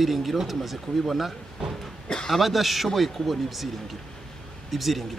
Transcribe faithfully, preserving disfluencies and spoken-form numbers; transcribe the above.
Ibyiringiro tumaze kubibona, abadashoboye kubona ibyiringiro, ibyiringiro.